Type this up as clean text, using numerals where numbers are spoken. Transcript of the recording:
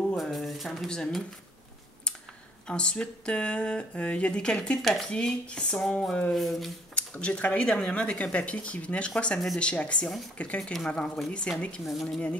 Timbré Zomi. Ensuite, il y a des qualités de papier qui sont... J'ai travaillé dernièrement avec un papier qui venait, je crois que ça venait de chez Action, quelqu'un qui m'avait envoyé, c'est Annick, mon amie Annick.